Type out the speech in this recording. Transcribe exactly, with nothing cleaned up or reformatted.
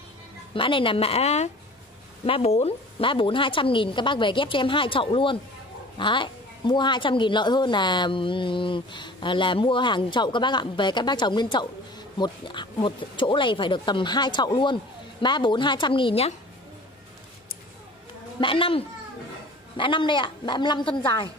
Mã này là mã mã bốn, mã bốn hai trăm nghìn, các bác về ghép cho em hai chậu luôn. Đấy, mua hai trăm nghìn lợi hơn là là mua hàng chậu các bác ạ. Về các bác trồng lên chậu, một một chỗ này phải được tầm hai chậu luôn. Mã bốn hai trăm nghìn nhá. Mã năm. Mã năm đây ạ, mã năm thân dài.